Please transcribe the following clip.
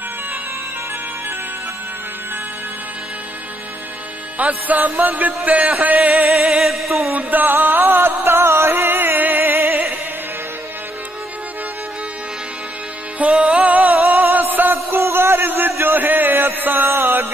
असा मंगते हैं तू दाता है, हो साकू गर्ज जो है असा।